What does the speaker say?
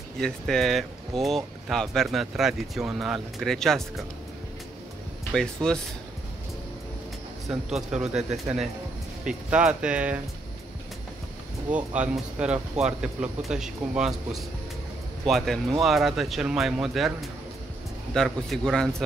Este o tavernă tradițional grecească. Pe sus sunt tot felul de desene pictate, o atmosferă foarte plăcută și, cum v-am spus, poate nu arată cel mai modern, dar cu siguranță.